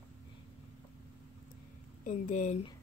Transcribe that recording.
And then